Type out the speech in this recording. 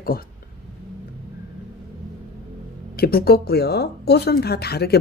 꽃 이렇게 묶었고요. 꽃은 다 다르게.